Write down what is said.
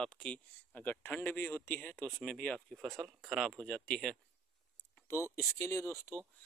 आपकी अगर ठंड भी होती है तो उसमें भी आपकी फसल ख़राब हो जाती है। तो इसके लिए दोस्तों